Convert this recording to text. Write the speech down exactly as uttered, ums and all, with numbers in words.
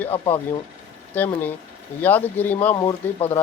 અપાવ્યું. તેમની યાદગીરીમાં મૂર્તિ પધરાવી.